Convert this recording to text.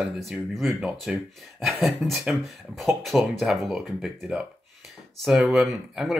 that it would be rude not to, and popped along to have a look and picked it up. So I'm going to